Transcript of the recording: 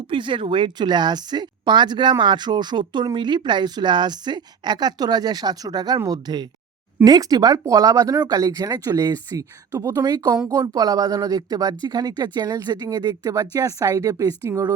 পিসের ওয়েট চলে আসছে 5 গ্রাম 870 মিলি, প্রাইস চলে আসছে 71,700 টাকার মধ্যে। নেক্সট এবার পলা বাঁধানোর কালেকশানে চলে এসেছি। তো প্রথমেই কঙ্কন পলা বাঁধানো দেখতে পাচ্ছি, খানিকটা চ্যানেল সেটিংয়ে দেখতে পাচ্ছি, আর সাইডে পেস্টিংও।